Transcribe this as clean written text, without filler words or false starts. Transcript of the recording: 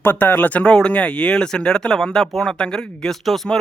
36 லட்சம் ரூபா விடுங்க. 7 சென்ட் இடத்துல வந்தா போன தங்குறதுக்கு கெஸ்ட் ஹவுஸ் மாதிரி.